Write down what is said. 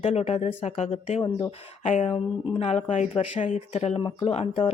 ಲೋಟ ಆದರೆ ಸಾಕಾಗುತ್ತೆ. ಒಂದು 4-5 ವರ್ಷ ಇರ್ತಾರಲ್ಲ ಮಕ್ಕಳು, ಅಂಥವ್ರು.